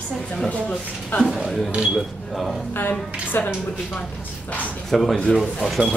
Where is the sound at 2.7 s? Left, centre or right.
Left.